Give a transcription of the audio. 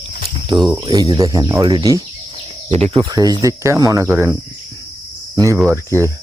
তো এই যে দেখেন অলরেডি এটা একটু ফ্রেশ দেখে মনে করেন নিব আর কি।